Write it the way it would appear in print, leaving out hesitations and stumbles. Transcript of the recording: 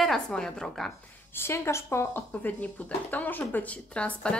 Teraz, moja droga, sięgasz po odpowiedni puder. To może być transparentny.